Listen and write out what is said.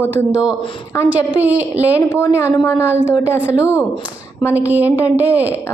పోతుందో అని చెప్పి లేనిపోని అనుమానాలతోటి అసలు మనకి ఏంటంటే.